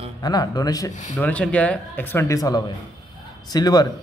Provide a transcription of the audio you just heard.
है ना। डोनेशन क्या है? एक्सपेंस डिसअलाउ है। सिल्वर।